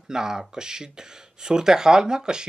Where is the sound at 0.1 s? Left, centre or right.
Centre.